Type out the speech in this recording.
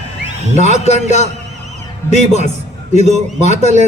ನಾಕಂಡ D boss ಇದು ಮಾತಲ್ಲಿ.